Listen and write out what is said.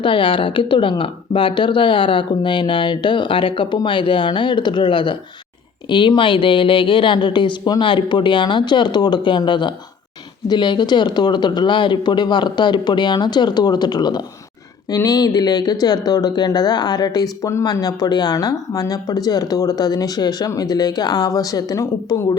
തയ്യാറാക്കി തുടങ്ങാം. ബാറ്റർ തയ്യാറാക്കുന്നതിനായിട്ട് അരക്കപ്പ് മൈദയാണ് എടുത്തിട്ടുള്ളത്. ഈ മൈദയിലേക്ക് 2 ടീസ്പൂൺ അരിപ്പൊടിയാണ് ചേർത്ത് കൊടുക്കേണ്ടത്. ഇതിലേക്ക് ചേർത്ത് കൊടുത്തിട്ടുള്ള അരിപ്പൊടി വറുത്ത അരിപ്പൊടിയാണ് ചേർത്ത് കൊടുത്തിട്ടുള്ളത്. ഇനി ഇതിലേക്ക് ചേർത്ത് കൊടുക്കേണ്ടത് അര ടീസ്പൂൺ മഞ്ഞൾപ്പൊടിയാണ്. മഞ്ഞൾപ്പൊടി ചേർത്ത് കൊടുത്തതിന് ശേഷം ഇതിലേക്ക് ആവശ്യത്തിന് ഉപ്പും കൂടി.